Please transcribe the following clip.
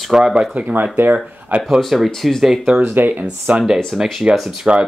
Subscribe by clicking right there. I post every Tuesday, Thursday, and Sunday, so make sure you guys subscribe.